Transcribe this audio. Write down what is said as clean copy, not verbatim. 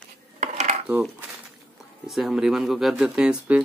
तो इसे हम रिबन को कर देते हैं इस पे।